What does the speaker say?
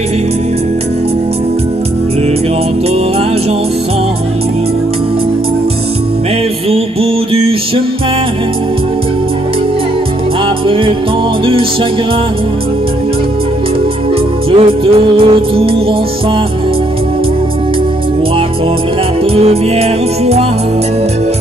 Le grand orage ensemble, mais au bout du chemin, après tant de chagrin, je te retrouve enfin, toi comme la première fois.